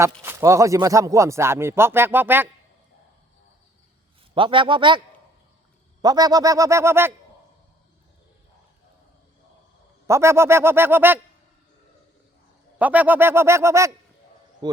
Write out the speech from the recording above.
ครับ พอเขาสิมาทำความสะอาดนี่ ป๊อกแป๊ก ป๊อกแป๊ก ป๊อกแป๊ก ป๊อกแป๊ก ป๊อกแป๊ก ป๊อกแป๊ก ป๊อกแป๊ก ป๊อกแป๊ก ป๊อกแป๊ก ป๊อกแป๊ก ป๊อกแป๊ก ป๊อกแป๊ก ป๊อกแป๊ก ป๊อกแป๊ก ป๊อกแป๊ก ป๊อกแป๊ก